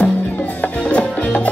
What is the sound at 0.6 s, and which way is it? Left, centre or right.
Music, left.